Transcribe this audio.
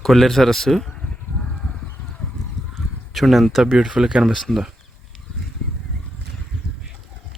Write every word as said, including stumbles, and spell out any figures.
కొల్లేరు సరస్సు చూడండి ఎంత బ్యూటిఫుల్గా కనిపిస్తుందో.